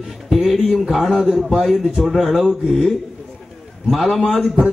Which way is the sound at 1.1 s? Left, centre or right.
Centre.